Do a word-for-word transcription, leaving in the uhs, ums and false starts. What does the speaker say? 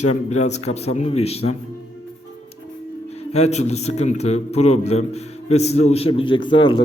İşlem biraz kapsamlı bir işlem. Her türlü sıkıntı, problem ve size oluşabilecek zararları